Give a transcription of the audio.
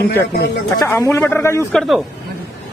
चटनी। अच्छा, अमूल बटर का यूज कर दो।